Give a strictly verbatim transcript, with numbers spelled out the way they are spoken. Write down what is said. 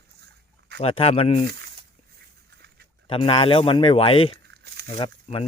ว่าถ้ามัน ทำนาแล้วมันไม่ไหว นะครับมัน